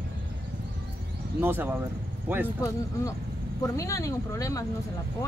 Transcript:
No se va a ver puesta. Pues no, por mí no hay ningún problema, no se la pone.